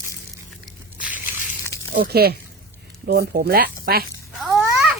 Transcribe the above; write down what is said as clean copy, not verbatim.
โอเค โดนผมแล้ว ไป โอ้ย